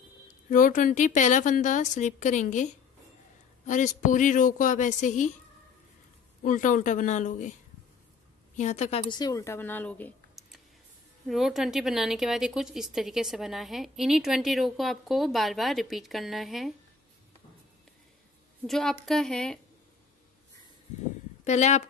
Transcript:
रो 20 पहला फंदा स्लिप करेंगे और इस पूरी रो को आप ऐसे ही उल्टा उल्टा बना लोगे, यहाँ तक आप इसे उल्टा बना लोगे। रो 20 बनाने के बाद ये कुछ इस तरीके से बना है। इन्हीं 20 रो को आपको बार बार रिपीट करना है। जो आपका है पहले आप।